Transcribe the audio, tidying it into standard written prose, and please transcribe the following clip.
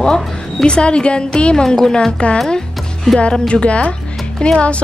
Bisa diganti menggunakan garam juga. Ini langsung.